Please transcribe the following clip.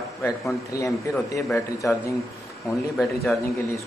8.3 ampere होती है। Battery charging, only battery charging के लिए।